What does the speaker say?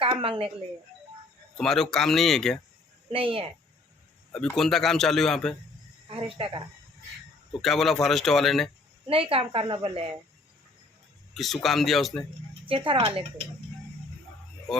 काम मांगने के लिए। तुम्हारे को काम नहीं है क्या? नहीं है। अभी कौन सा काम चालू है वहाँ पे? फॉरेस्ट का। तो क्या बोला फॉरेस्ट वाले ने? नहीं काम करना बोले। किसको काम दिया उसने? चेथर वाले को। और?